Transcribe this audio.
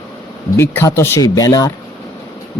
বিখ্যাত সেই ব্যানার।